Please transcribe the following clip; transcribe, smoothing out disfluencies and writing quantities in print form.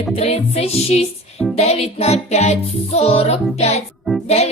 36, 9 на 5 – 45. 9.